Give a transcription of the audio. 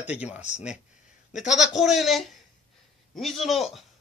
っていきますね。で、ただこれね、水の